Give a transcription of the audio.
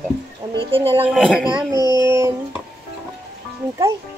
Gamitin na lang muna namin. Mingkay.